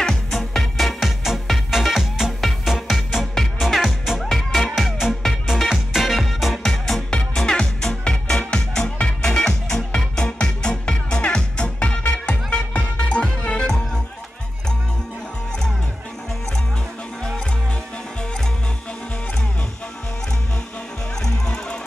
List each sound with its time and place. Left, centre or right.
0.0 s music: centre
7.1 s music: centre
21.2 s music: centre